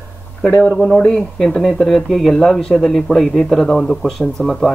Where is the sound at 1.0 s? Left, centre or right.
Centre.